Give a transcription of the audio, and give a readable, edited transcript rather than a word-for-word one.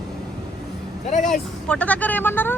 సరే గైస్. పొట్ట దగ్గర ఏమన్నారు?